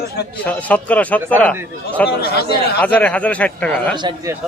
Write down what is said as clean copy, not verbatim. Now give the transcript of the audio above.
শতকরা শতকরা হাজারে হাজারে 60 টাকা, হ্যাঁ?